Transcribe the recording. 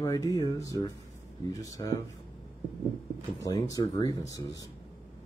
Ideas or if you just have complaints or grievances.